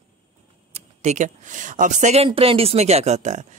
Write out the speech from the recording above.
ठीक है। अब सेकंड ट्रेंड इसमें क्या कहता है?